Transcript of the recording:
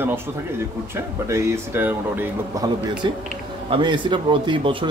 নষ্ট থাকে, এই যে ঘুরছে, বাট এই এসিটা মোটামুটি এগুলো ভালো পেয়েছি। আমি এসিটা প্রতি বছর।